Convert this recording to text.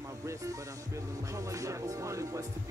My wrist, but I'm feeling like all I ever wanted was to be.